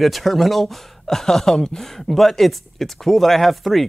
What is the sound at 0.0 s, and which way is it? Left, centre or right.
Speech, centre.